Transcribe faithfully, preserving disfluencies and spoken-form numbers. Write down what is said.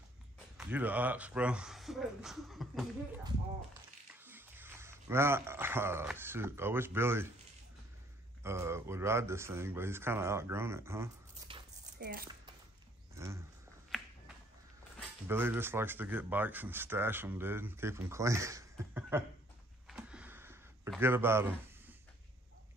You the ops, bro. Man, uh, shoot, I wish Billy uh, would ride this thing, but he's kind of outgrown it, huh? Yeah. Yeah. Billy just likes to get bikes and stash them, dude. Keep them clean. Forget about them.